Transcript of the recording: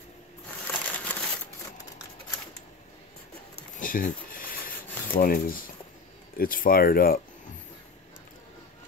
It's funny because it's fired up.